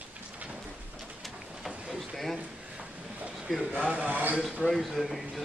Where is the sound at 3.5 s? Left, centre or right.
Centre.